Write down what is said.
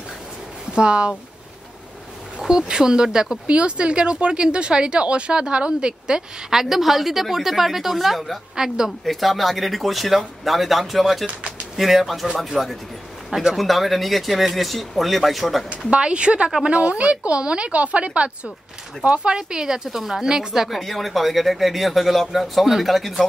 Wow, খুব সুন্দর। দেখো, পিওর সিল্কের উপর কিন্তু শাড়িটা অসাধারণ দেখতে, একদম হলদিতে পরতে পারবে তোমরা একদম। এটা আমি আগে রেডি করেছিলাম, দাম ছিল আমার কাছে 3500 দাম ছিল আগে থেকে, কিন্তু এখন দাম এটা নিয়ে গেছি, আমি এসেছি অনলি 2200 টাকা। 2200 টাকা মানে অনেক কম, অনেক অফারে পাচ্ছ, অফারে পেয়ে যাচ্ছ তোমরা। নেক্সট দেখো, ডিজাইন অনেক পাবে, এটা একটা ডিজাইন হয়ে গেল আপনার, সব কালার কিন্তু।